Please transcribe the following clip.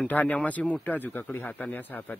Dahan yang masih muda juga kelihatan ya sahabat.